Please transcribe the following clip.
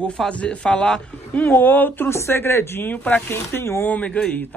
Vou falar um outro segredinho para quem tem ômega aí, tá?